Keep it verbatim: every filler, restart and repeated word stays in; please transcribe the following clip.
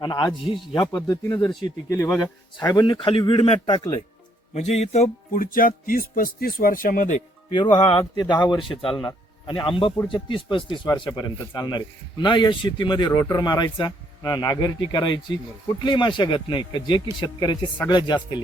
आणि आज ही ह्या पद्धतीने जर शेती केली, बघा साहेबांनी खाली वीड मॅट टाकलंय, म्हणजे इथं पुढच्या तीस पस्तीस वर्षामध्ये पेरू हा आठ ते दहा वर्ष चालणार आणि आंबा पुढच्या तीस पस्तीस वर्षापर्यंत चालणार आहे. ना या शेतीमध्ये रोटर मारायचा, ना नागरटी करायची, कुठलीही मशागत नाही, का जे की शेतकऱ्याचे सगळ्यात जास्त.